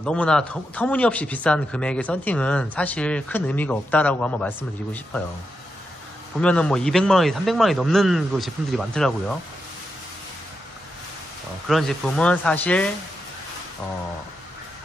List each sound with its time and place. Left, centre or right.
0.0 s speech: centre
6.4 s speech: centre
11.6 s speech: centre